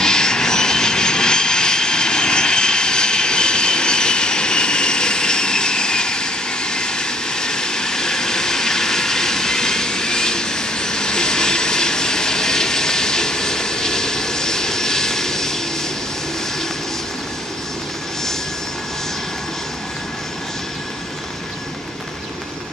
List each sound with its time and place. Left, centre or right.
0.0 s vehicle: centre